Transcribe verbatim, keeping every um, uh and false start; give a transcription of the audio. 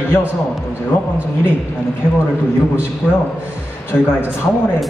이어서 또 이제 음악방송 일 위라는 쾌거를 또 이루고 싶고요. 저희가 이제 사월에.